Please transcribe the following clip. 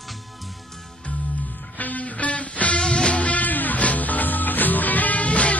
(no speech)